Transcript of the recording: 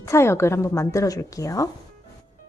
2차역을 한번 만들어 줄게요.